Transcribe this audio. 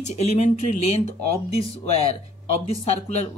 Elementary length of this wire, of this circular.